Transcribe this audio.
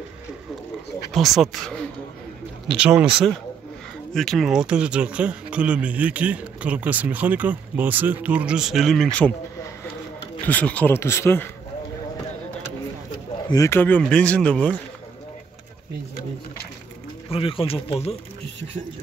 Passat жаңысы, 2006 жылкы, көлөмү 2, коробкасы механика, баасы 450 миң сом. Түсү кара түстө. Эки объем бензин да бул, э? Бензин, бензин. Пробег канча болуп калды? 180.